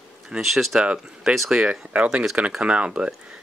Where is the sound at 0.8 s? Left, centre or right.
Centre.